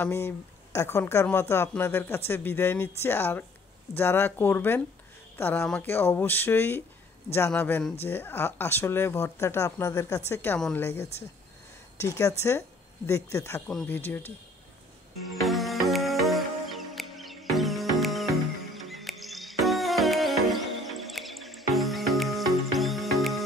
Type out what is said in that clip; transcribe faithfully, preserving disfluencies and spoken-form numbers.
আমি এখনকার মতো আপনাদের কাছে বিদায় নিচ্ছি। আর যারা করবেন তারা আমাকে অবশ্যই জানাবেন যে আসলে ভর্তাটা আপনাদের কাছে কেমন লেগেছে। ঠিক আছে, দেখতে থাকুন ভিডিওটি।